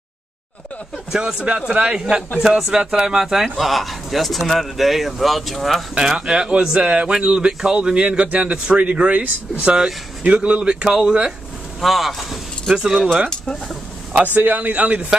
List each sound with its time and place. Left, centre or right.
1.2 s a man's voice: right
3.5 s speech: centre
5.9 s a man's voice: centre
6.8 s speech: right
7.1 s a man's voice: centre
11.8 s speech: centre
14.1 s speech: right